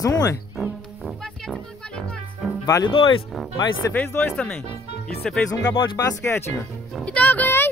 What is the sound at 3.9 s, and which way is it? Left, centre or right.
Speech, left.